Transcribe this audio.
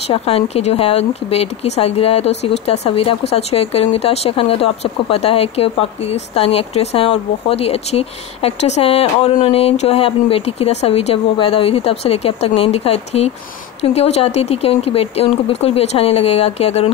आयशा खान की जो है उनकी बेटी की सालगिरह है, तो उसकी कुछ तस्वीर आपके साथ शेयर करूँगी। तो आयशा खान का तो आप सबको पता है कि वो पाकिस्तानी एक्ट्रेस हैं और बहुत ही अच्छी एक्ट्रेस हैं और उन्होंने जो है अपनी बेटी की तस्वीर जब वो पैदा हुई थी तब से लेकर अब तक नहीं दिखाई थी, क्योंकि वो चाहती थी कि उनकी बेटी उनको बिल्कुल भी अच्छा नहीं लगेगा कि अगर।